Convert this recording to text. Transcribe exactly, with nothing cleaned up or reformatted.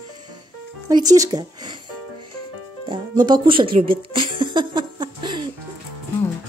Мальчишка. Да, но покушать любит.